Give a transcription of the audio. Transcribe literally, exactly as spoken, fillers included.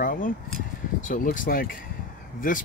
Problem. So it looks like this.